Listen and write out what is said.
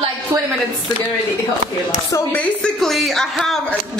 Like 20 minutes to get ready. Okay, so basically, I have.